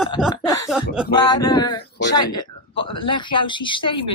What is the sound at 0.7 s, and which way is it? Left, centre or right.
Speech, centre.